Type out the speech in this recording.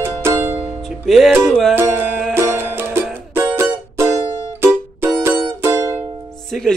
Te perdoar. Siga.